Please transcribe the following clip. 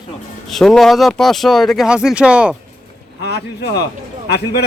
16,500। এটা কি হাসিল সহ? হ্যাঁ, হাসিল সহ। হাসিল বেড়া।